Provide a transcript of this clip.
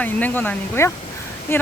있는 건 아니고요.